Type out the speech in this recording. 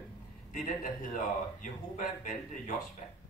Det er den, der hedder Jehova valgte Josva.